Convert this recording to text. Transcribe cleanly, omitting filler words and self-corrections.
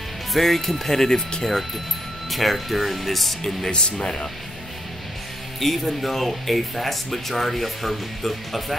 Very competitive character in this meta. Even though a vast majority of her,